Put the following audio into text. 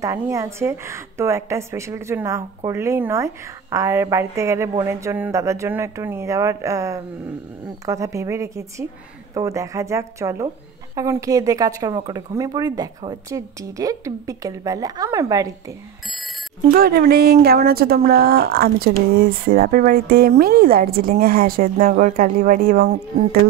তানিয়া আছে, তো একটা স্পেশাল কিছু না করলেই নয়। আর বাড়িতে গেলে বোনের জন্য, দাদার জন্য একটু নিয়ে যাওয়ার কথা ভেবে রেখেছি, তো দেখা যাক, চলো এখন খেয়ে দিয়ে কাজকর্ম করে ঘুমিয়ে পড়ি। দেখা হচ্ছে ডিরেক্ট বিকেলবেলা আমার বাড়িতে। গুড ইভিনিং, কেমন আছো তোমরা? আমি চলে এসেছি বাপের বাড়িতে, মিনি দার্জিলিংয়ে। হ্যাঁ, শহীদনগর কালীবাড়ি এবং।